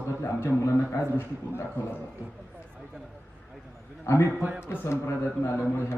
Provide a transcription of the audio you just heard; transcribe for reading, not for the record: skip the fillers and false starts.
आमच्या मुलांना काय दृष्टिकोन दाखवला जातो? आम्ही फक्त संप्रदायातून आल्यामुळे ह्या.